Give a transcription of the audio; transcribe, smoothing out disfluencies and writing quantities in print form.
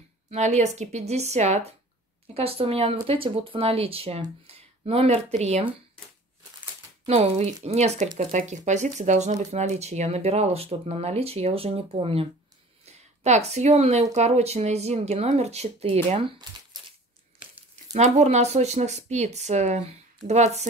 На леске 50. Мне кажется, у меня вот эти будут в наличии. Номер 3. Ну, несколько таких позиций должно быть в наличии. Я набирала что-то на наличие, я уже не помню. Так, съемные укороченные зинги номер 4. Набор носочных спиц 20.